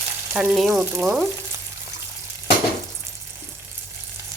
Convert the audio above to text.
தண்ணியும் ஊற்றுவோம்.